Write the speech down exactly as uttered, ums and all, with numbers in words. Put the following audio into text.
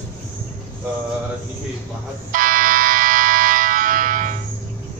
呃，你可以把它。